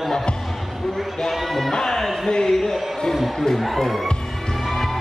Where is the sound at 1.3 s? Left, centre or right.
Centre.